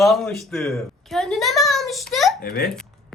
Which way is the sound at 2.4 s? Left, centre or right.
Left.